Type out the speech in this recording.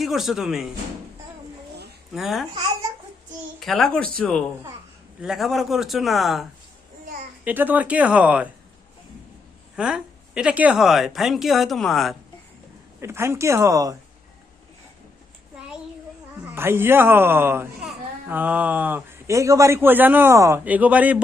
কি করছো তুমি? হ্যাঁ, খেলা করছো, লেখাপড়া করছো না? এটা তোমার কে হয়? হ্যাঁ, এটা কে হয়? ফাইম কে হয় তোমার? এটা ফাইম কে হয়? ভাইয়া হয়। এগো বাড়ি কই জানো? এগো বাড়ি।